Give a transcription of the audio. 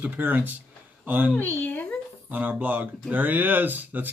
Appearance on our blog. There he is. That's